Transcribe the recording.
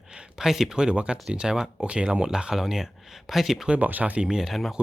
ไพ่10ถ้วยหรือว่าการตัดสินใจว่าโอเค เราหมดรักเขาแล้วเนี่ยไพ่10ถ้วยบอกชาวราศีมีนท่านว่าคุณ